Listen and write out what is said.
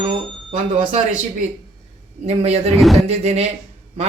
ನಾನು ಒಂದು ಹೊಸ ರೆಸಿಪಿ ನಿಮ್ಮ ಎದುರಿಗೆ ತಂದಿದ್ದೇನೆ.